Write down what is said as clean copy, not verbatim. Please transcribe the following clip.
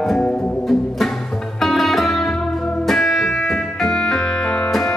(no speech)